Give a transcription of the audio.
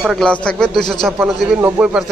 glass থাকবে, 256 GB, 90%